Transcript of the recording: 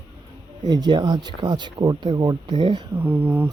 এই যে আজ কাজ করতে করতে।